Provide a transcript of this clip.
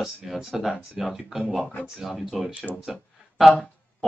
20年的测站资料去跟网格资料去做一个修正。那